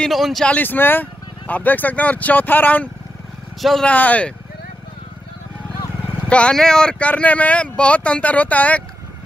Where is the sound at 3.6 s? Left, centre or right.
Centre.